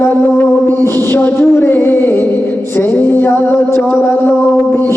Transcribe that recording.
আলো বিশ্ব জুড়ে, সেই আলো চড়ালো।